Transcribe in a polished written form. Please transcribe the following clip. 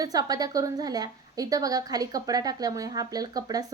चपात्या करून झाल्या. इथं बघा खाली कपडा टाकल्यामुळे हा आपल्याला कपडा.